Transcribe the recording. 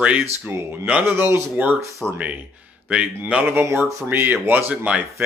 Trade school. None of those worked for me. None of them worked for me. It wasn't my thing.